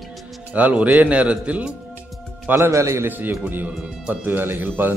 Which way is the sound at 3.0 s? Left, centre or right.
Right.